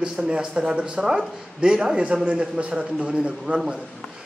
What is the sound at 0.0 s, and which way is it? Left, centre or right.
A man's voice, centre.